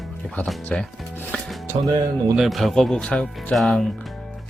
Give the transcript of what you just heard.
이렇게 바닥재. 저는 오늘 별거북 사육장